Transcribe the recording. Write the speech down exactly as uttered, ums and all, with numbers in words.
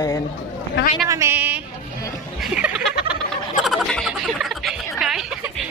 Kakain na kami. Kain.